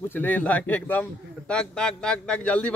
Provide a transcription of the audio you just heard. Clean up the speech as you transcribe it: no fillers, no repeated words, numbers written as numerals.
कुछ ले ला के एकदम टक टक टक टक जल्दी।